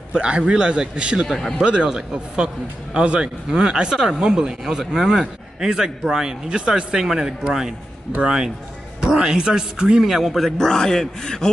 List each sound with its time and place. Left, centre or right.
0.1 s a man's voice: centre
1.2 s speech: centre
1.6 s a man's voice: centre
9.0 s a man's voice: centre